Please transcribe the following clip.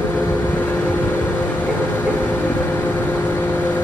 (no speech)